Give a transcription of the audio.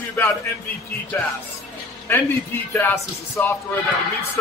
About MVPCast. MVPCast is a software that we've